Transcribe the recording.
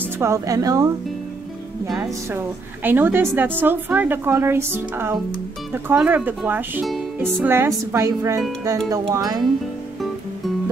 12 ml. Yeah, so I noticed that so far the color of the gouache is less vibrant than the one.